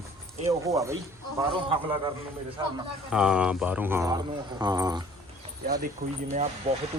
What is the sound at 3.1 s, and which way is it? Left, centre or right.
Speech, centre.